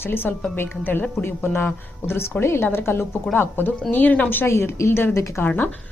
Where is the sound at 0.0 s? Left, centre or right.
Left.